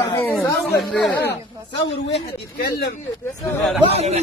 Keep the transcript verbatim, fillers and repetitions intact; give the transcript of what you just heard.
صور واحد يتكلم.